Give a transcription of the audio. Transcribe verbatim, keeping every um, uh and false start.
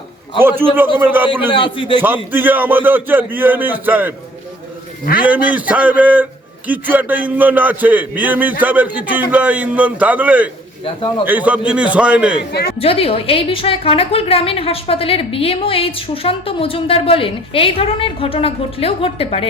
প্রচুর রকমের গাফিলতি। সব দিকে আমাদের হচ্ছে বিএমই সাহেব, বিএমই সাহেবের কিছু একটা ইন্ধন আছে। বিএমই সাহেবের কিছু ইন্ধন ইন্ধন থাকলে এইসব জিনিস হয় না। যদিও এই বিষয়ে খানাকুল গ্রামীণ হাসপাতালের বিএমওএইচ সুশান্ত মজুমদার বলেন, এই ধরনের ঘটনা ঘটলেও ঘটতে পারে।